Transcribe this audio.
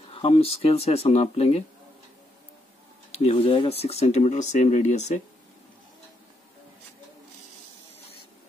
हम स्केल से ऐसा नाप लेंगे, ये हो जाएगा 6 centimetre same radius से।